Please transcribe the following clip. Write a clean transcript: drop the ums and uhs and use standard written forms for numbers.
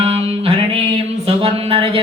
హరిణీం సువర్ణరజ.